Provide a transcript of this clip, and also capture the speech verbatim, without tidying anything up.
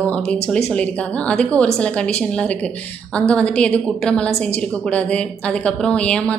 அப்படின்னு சொல்லி சொல்லியிருக்காங்க. அதுக்கு ஒரு சில கண்டிஷன்லாம் இருக்குது. அங்கே வந்துட்டு எதுவும் குற்றமெல்லாம் செஞ்சுருக்கக்கூடாது, அதுக்கப்புறம் ஏமா.